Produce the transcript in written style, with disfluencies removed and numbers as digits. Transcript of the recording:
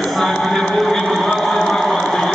В Санкт-Петербурге 22.